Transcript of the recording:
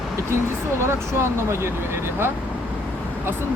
İkincisi olarak şu anlama geliyor Eriha. Asıl